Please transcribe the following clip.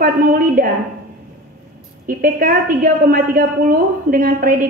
Maulida, IPK 3,30 dengan predikat.